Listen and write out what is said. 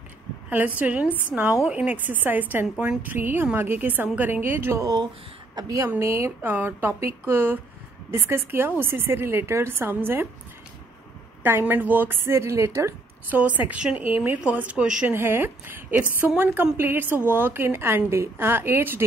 Hello students, now in exercise 10.3 हम आगे के सम करेंगे। जो अभी हमने टॉपिक डिस्कस किया उसी से रिलेटेड सम्स हैं, time and work से related. So section A में फर्स्ट क्वेश्चन है, if Suman completes work in 8 days.